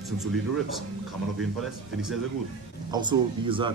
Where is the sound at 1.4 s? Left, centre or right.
Centre.